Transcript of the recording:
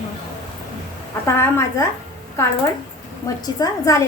आता हा माझा कालवण मच्छीचा झालेला.